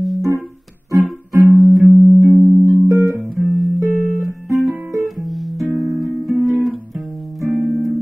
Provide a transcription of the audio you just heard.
(no speech)